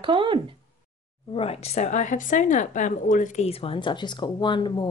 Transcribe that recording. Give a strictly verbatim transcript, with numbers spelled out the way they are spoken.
On. Right, so I have sewn up um, all of these ones. I've just got one more.